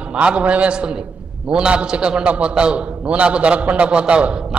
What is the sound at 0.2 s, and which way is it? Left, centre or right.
A man's voice, right.